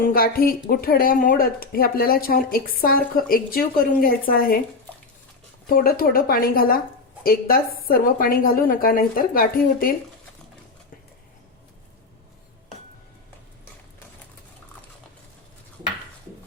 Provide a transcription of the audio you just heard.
गाठी गुठड्या मोडत हे आपल्याला छान एकसारखं एकजीव करून घ्यायचं आहे. थोडं थोडं पाणी घाला, एकदाच सर्व पाणी घालू नका, नाहीतर गाठी होतील.